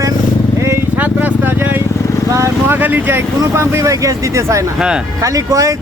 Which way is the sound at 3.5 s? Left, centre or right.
Right.